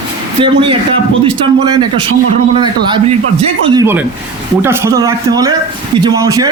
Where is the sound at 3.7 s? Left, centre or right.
Centre.